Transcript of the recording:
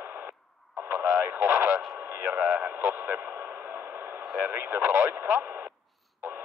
Aber ich hoffe, ihr habt trotzdem eine riesige Freude gehabt. Und